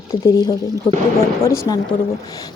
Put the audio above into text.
দেরি হবে, ভর্তি হওয়ার পরই স্নান করব।